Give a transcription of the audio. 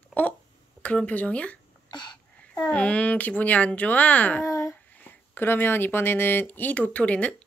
어? 그런 표정이야? 기분이 안 좋아? 그러면 이번에는 이 도토리는?